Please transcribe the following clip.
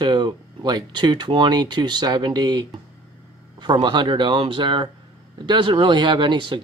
To like 220, 270 from 100 ohms there. It doesn't really have any